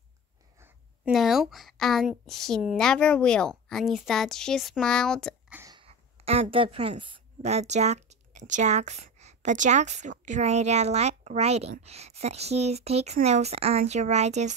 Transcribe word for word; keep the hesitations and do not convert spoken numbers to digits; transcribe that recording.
No, and he never will, Annie said. She smiled at the prince. But Jack, Jack's, but Jack's great at li- writing. So he takes notes and he writes.